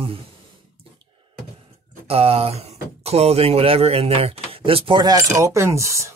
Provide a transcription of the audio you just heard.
clothing, whatever in there. This port hatch opens.